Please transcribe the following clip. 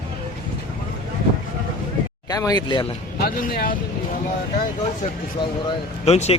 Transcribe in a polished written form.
काय मागितलं याला? अजून नाही, अजून नाही. काय 200 200.